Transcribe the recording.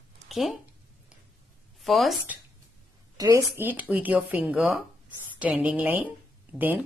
Okay. First, trace it with your finger, standing line, then